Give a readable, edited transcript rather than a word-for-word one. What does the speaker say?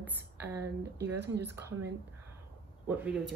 And you guys can just comment what videos you